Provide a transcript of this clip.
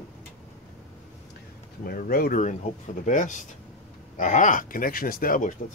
To my router and hope for the best. Aha! Connection established. Let's